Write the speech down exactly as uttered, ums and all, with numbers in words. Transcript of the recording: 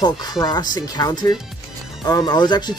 Called Cross Encounter. Um, I was actually